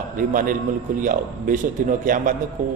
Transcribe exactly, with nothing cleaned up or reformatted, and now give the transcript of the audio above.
Limanil mulkul yaum. Besok dina kiamat niku.